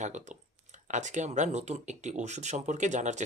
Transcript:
স্বাগত। আজকে আমরা নতুন একটি ওষুধ সম্পর্কে জানার চেষ্টা।